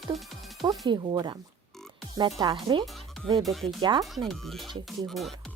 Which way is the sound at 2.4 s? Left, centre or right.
Centre.